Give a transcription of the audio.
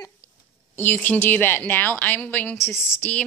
You can do that now. I'm going to steam